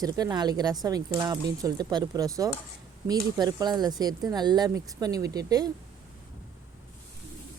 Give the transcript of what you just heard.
வச்சுருக்கேன். நாளைக்கு ரசம் வைக்கலாம் அப்படின்னு சொல்லிட்டு பருப்பு ரசம். மீதி பருப்பெல்லாம் அதில் சேர்த்து நல்லா மிக்ஸ் பண்ணி விட்டுட்டு.